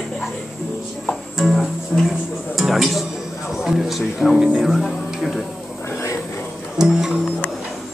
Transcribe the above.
Yeah, you do it so you can hold it nearer. You do it.